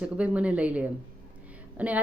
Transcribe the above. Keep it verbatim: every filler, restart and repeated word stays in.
કે ભાઈ, મને લઈ લે એમ. અને.